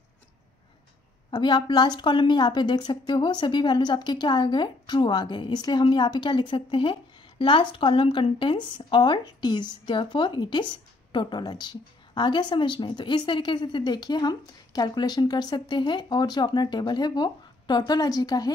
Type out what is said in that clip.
अभी आप last column में यहाँ पे देख सकते हो सभी वैल्यूज आपके क्या आ गए, ट्रू आ गए। इसलिए हम यहाँ पे क्या लिख सकते हैं, last column contains all T's, therefore it is tautology. आ गया समझ में? तो इस तरीके से देखिए हम कैलकुलेशन कर सकते हैं और जो अपना टेबल है वो टोटोलॉजी का है।